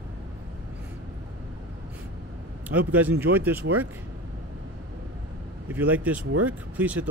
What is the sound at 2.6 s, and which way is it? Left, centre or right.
Speech, centre.